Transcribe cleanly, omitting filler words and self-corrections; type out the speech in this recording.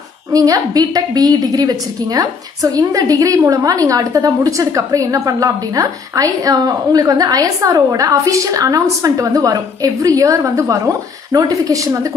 நீங்க BTech BE degree வச்சிருக்கீங்க. So இந்த டிகிரி மூலமா நீங்க அடுத்ததா முடிச்சதுக்கு அப்புறம் என்ன பண்ணலாம் அப்படின்னா, உங்களுக்கு வந்து ISROட அபிஷியல் அனௌன்ஸ்மெண்ட் வந்து வரும். எவ்ரி இயர் வந்து வரும், நோட்டிபிகேஷன் வந்து.